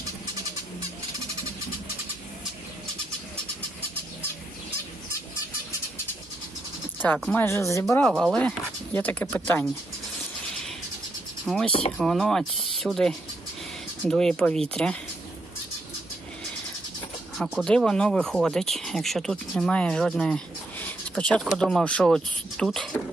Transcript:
Так, майже зібрав, але є таке питання. Ось воно отсюди дує повітря. А куди воно виходить, якщо тут немає жодної? Спочатку думав, що от тут.